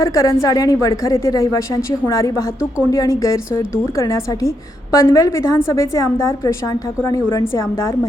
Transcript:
करंजाडे आणि वडघर येथील रहिवाशांची होणारी वाहतूक कोंडी आणि गैरसोय दूर करण्यासाठी पनवेल विधानसभेचे आमदार प्रशांत ठाकूर आणि उरणचे आमदार.